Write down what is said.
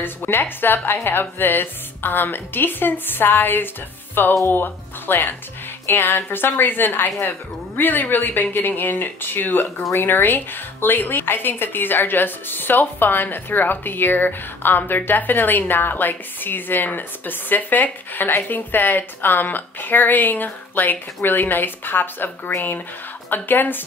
Next up, I have this decent sized faux plant. And for some reason, I have really, really been getting into greenery lately. I think that these are just so fun throughout the year. They're definitely not like season specific. And I think that pairing like really nice pops of green against